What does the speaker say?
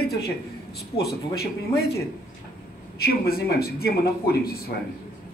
Вообще способ, вы вообще понимаете, чем мы занимаемся, где мы находимся с вами?